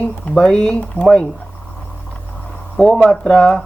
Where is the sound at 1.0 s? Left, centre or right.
Left.